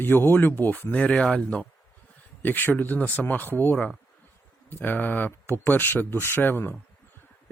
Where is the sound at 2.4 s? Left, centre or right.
Left.